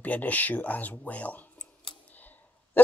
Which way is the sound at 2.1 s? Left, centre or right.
Left.